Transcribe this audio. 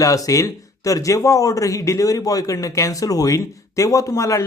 असेल, तर जेव्हा ऑर्डर ही डिलिव्हरी बॉयकडनं कॅन्सल होईल, तेव्हा तुम्हाला.